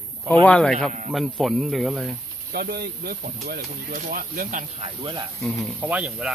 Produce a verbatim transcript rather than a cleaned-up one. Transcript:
เพราะว่าอะไรครับ มันฝนหรืออะไร ก็ด้วยด้วยฝนด้วยอะไรพวกนี้ด้วยเพราะว่าเรื่องการขายด้วยแหละ อืม เพราะว่าอย่างเวลา